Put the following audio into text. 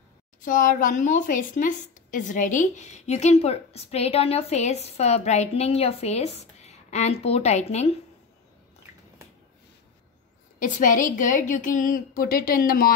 So our OneMo face mist is ready. You can spray it on your face for brightening your face and pore tightening. It's very good. You can put it in the morning.